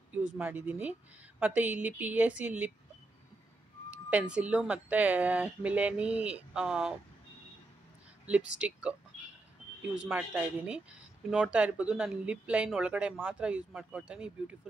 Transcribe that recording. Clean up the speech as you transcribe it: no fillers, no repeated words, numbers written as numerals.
Use ಮಾಡಿದ್ದೀನಿ. ಮತ್ತು ಇಲ್ಲಿ PAC lip pencil ಮತ್ತು ಮಿಲೇನಿ ಲಿಪ್ಸ್ಟಿಕ್ ಯೂಸ್ ಮಾಡ್ತಾಯಿದ್ದೀನಿ. ನೋಡ್ತಾ ಇರ್ಬೋದು, ನಾನು ಲಿಪ್ ಲೈನ್ ಒಳಗಡೆ ಮಾತ್ರ ಯೂಸ್ ಮಾಡ್ಕೊಳ್ತೇನೆ ಈ ಬ್ಯೂಟಿಫುಲ್.